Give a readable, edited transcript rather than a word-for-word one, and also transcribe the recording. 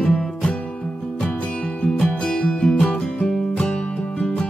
(no speech)